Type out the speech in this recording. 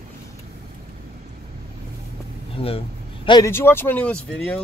Hello. Hey, did you watch my newest video